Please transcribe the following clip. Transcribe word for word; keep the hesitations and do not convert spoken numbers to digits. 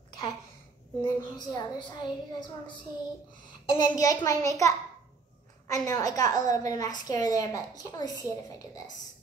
Okay, and then here's the other side if you guys want to see. And then do you like my makeup? I know I got a little bit of mascara there, but you can't really see it if I do this.